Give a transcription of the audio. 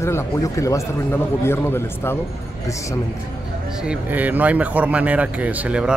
El apoyo que le va a estar brindando el gobierno del estado, precisamente. Sí, no hay mejor manera que celebrar.